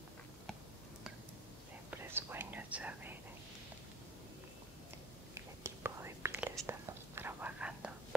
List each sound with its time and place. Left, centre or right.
1.9 s whispering: centre
5.3 s whispering: centre